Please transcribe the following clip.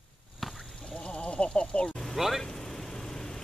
Oh. Running.